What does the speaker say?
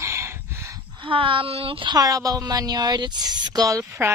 Carabao manure. It's called.